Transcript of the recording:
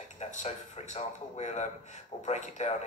Taking that sofa, for example, we'll break it down.